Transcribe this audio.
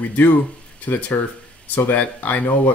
We do to the turf so that I know what